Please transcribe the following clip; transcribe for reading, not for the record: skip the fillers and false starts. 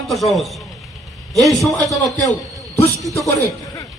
সহজ। এই সময় যেন কেউ দুষ্কৃত করে।